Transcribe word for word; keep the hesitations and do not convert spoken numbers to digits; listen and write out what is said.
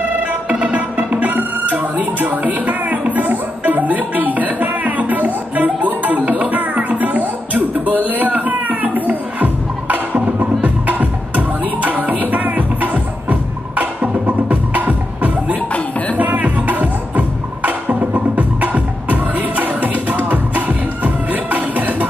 Johnny Johnny तूने P है, मुंह को खोलो, झूठ बोले। Johnny Johnny तूने पी है, जॉनी जॉनी तूने पी है।